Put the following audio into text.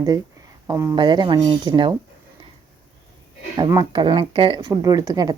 9:30 മണിയായിട്ടുണ്ടാവും. അപ്പം മക്കളിനൊക്കെ ഫുഡ് കൊടുത്ത് കിടത്തി.